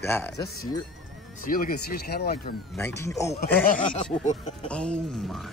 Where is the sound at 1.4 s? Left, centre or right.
Left.